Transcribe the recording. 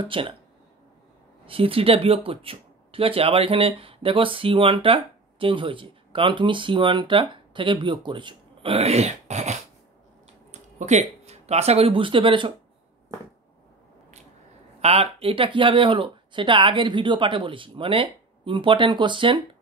হচ্ছে না, সি থ্রিটা বিয়োগ করছো, ঠিক আছে? আবার এখানে দেখো, সি ওয়ানটা চেঞ্জ হয়েছে, কারণ তুমি সি ওয়ানটা থেকে বিয়োগ করেছো। ওকে, তো আশা করি বুঝতে পেরেছো। আর এটা কীভাবে হলো সেটা আগের ভিডিও পার্টে বলেছি, মানে ইম্পর্ট্যান্ট কোশ্চেন।